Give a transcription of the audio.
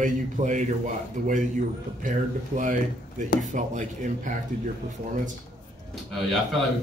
You played or what the way that you were prepared to play that you felt like impacted your performance? Yeah, I felt like we